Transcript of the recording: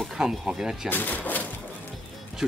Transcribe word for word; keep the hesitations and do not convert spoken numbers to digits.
我看不好，给它剪的，就。